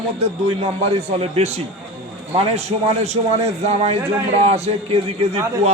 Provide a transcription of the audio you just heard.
মধ্যে 2 নাম্বারই চলে বেশি, মানে সমানে সমানে জামাই জমরা আসে কেজি কেজি পোয়া।